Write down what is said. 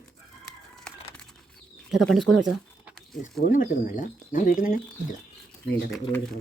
ഇതൊക്കെ പണ്ട് സ്കൂളിൽ പഠിച്ചതാ? സ്കൂളിൽ നിന്ന് പഠിച്ചതൊന്നുമല്ല, ഞാൻ വീട്ടിൽ നിന്ന് തന്നെ പഠിച്ചതാണ്. അതിന്റെ ഓരോ.